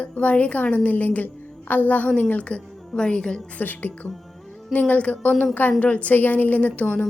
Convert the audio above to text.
വഴി കാണുന്നില്ലെങ്കിൽ അള്ളാഹു നിങ്ങൾക്ക് വഴികൾ സൃഷ്ടിക്കും. നിങ്ങൾക്ക് ഒന്നും കൺട്രോൾ ചെയ്യാനില്ലെന്ന് തോന്നും.